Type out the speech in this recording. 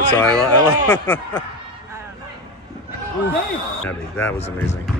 So I love Abby, that was amazing.